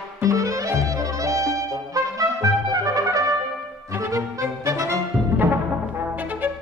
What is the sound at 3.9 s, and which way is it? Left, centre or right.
Music, right.